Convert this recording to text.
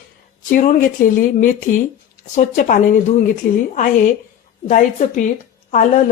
चिरून घेतलेली मेथी स्वच्छ पाण्याने धुवून घेतलेली आहे. डाळीचं पीठ, आलं.